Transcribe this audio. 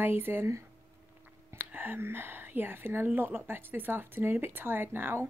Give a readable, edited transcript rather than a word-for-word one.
Amazing. Yeah, feeling a lot better this afternoon. A bit tired now.